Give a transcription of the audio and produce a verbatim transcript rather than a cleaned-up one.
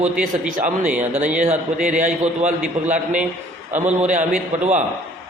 Pote, Satish Amne, Dhananjay Satpute, Riyaz Kotwal, Deepak Latne, Amol More, Amit Patwa.